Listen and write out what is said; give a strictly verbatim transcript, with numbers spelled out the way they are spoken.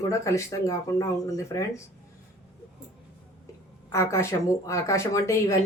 కూడా కలుషితం కాకుండా ఉంటుంది ఫ్రెండ్స్. ఆకాశము, ఆకాశం అంటే ఇవన్నీ.